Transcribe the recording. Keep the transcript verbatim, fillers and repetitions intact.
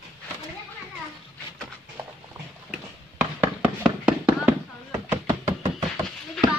Ini kemana? Oh, sana. Ini.